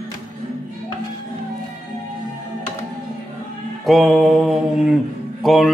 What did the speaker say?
Con.